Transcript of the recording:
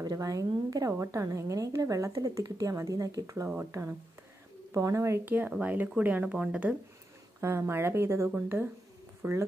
അവർ ഭയങ്കര ഓട്ടമാണ്, എങ്ങനെയെങ്കിലും വെള്ളത്തിലെത്തിക്കിട്ടിയാൽ മതി എന്നാക്കിയിട്ടുള്ള ഓട്ടമാണ്. പോണ വഴിക്ക് വയലിൽ കൂടിയാണ് പോകേണ്ടത്. മഴ പെയ്തത് കൊണ്ട് ഫുള്ള്.